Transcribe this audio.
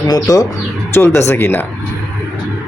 মতো চলতেছে কিনা।